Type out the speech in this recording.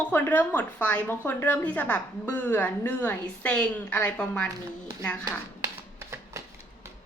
างคนเริ่มหมดไฟ บางคนเริ่มที่จะแบบเบื่อเหนื่อยเซ็งอะไรประมาณนี้นะคะ